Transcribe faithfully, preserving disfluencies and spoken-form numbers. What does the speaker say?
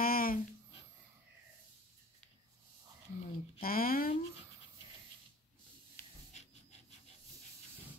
Mười tám.